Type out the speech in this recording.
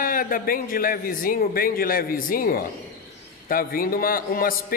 Bem de levezinho, bem de levezinho, ó. Tá vindo umas